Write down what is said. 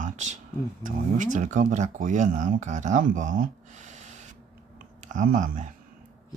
Tu już tylko brakuje nam karambo. A mamy.